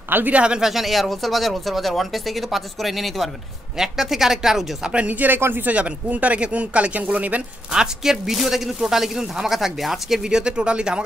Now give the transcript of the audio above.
Alvira haven fashion AR wholesale বাজার, wholesale বাজার one page থেকে কিন্তু পারচেস করে নিয়ে নিতে পারবেন। একটা থেকে আরেকটা আরও জোস, আপনারা নিজেরাই কনফিউজ হয়ে যাবেন কোনটা রেখে কোন কালেকশনগুলো নেবেন। আজকের ভিডিওতে কিন্তু টোটালি কিন্তু ধামাকা থাকবে, আজকের ভিডিওতে টোটালি ধামাকা।